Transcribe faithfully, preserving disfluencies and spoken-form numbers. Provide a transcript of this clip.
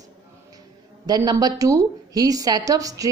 Then number two, he sat up straight.